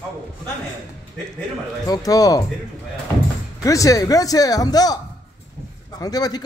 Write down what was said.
하고 그 다음에 배를 말가야 톡톡. 배를 좀 가야. 그렇지, 그렇지. 한 번 더. 상대방.